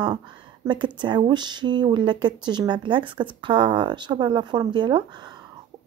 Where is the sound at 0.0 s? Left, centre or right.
Centre.